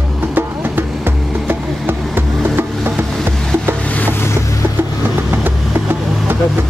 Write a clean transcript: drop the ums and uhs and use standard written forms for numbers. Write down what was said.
Das ist